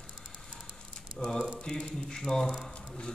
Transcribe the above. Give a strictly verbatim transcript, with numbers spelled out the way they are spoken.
Tehnično.